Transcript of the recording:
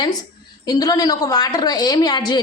Friends, ఇందులో నేను ఒక వాటర్ ఏమి యాడ్ చేయలేదు.